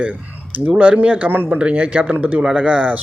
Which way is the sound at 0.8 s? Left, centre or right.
Right.